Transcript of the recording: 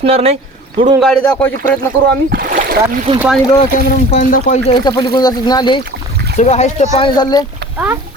दिसणार नाही. पुढून गाडी दाखवायचे प्रयत्न करू आम्ही, कारण इकडून पाणी बघा, कॅमेरा पाणी दाखवायचं. याच्या पलीकडून जास्त नाले सगळं हायस्ट पाणी झाले.